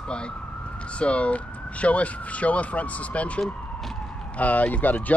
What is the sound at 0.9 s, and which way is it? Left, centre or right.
Speech, left.